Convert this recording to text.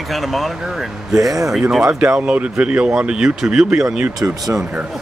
Kind of monitor and yeah, you know, I've downloaded video onto YouTube. You'll be on YouTube soon here.